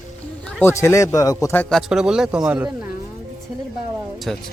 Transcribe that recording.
ও ছেলে কোথায় কাজ করে বললে তোমার? না, ছেলের বাবা। আচ্ছা আচ্ছা।